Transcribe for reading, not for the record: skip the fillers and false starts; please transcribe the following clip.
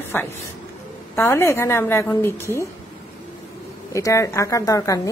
5। তাহলে এখানে আমরা এখন লিখি, এটার আঁকার দরকার নেই।